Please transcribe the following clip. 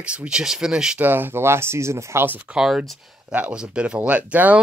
We just finished the last season of House of Cards. That was a bit of a letdown.